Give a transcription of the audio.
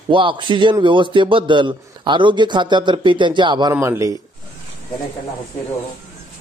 व ऑक्सिजन व्यवस्थेबद्दल आरोग्य खात्यातर्फे त्यांचे आभार मानले. ಗಣೇಶಣ್ಣ ಹುಕ್ಕೇರಿ ಅವರು.